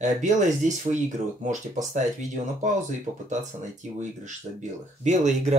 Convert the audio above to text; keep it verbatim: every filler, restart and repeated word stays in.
Белые здесь выигрывают. Можете поставить видео на паузу и попытаться найти выигрыш за белых. Белые играют.